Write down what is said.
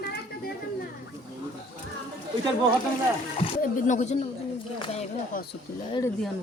ওইটার বউ হতো না।